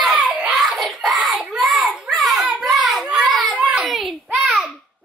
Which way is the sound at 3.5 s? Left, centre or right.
Right.